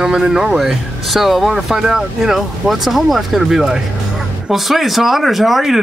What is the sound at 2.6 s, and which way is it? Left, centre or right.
Speech, centre.